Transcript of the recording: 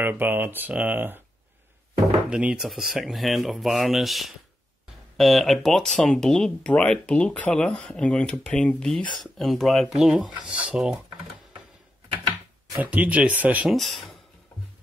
About the needs of a second hand of varnish. I bought some blue, bright blue color. I'm going to paint these in bright blue. So at DJ sessions.